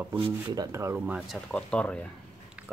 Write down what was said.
Walaupun tidak terlalu macet kotor ya.